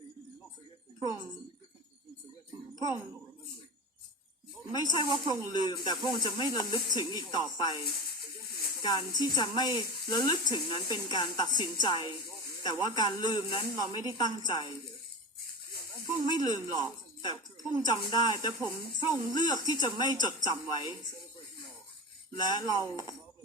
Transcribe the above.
พระองค์ ไม่ใช่ว่าพระองค์ลืม แต่พระองค์จะไม่ระลึกถึงอีกต่อไป การที่จะไม่ระลึกถึงนั้นเป็นการตัดสินใจ แต่ว่าการลืมนั้นเราไม่ได้ตั้งใจ พระองค์ไม่ลืมหรอก แต่พระองค์จำได้ แต่พระองค์เลือกที่จะไม่จดจำไว้ และเรา